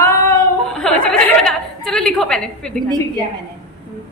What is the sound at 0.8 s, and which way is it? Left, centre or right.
A woman's voice, centre.